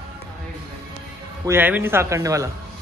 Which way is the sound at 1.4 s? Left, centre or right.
Centre.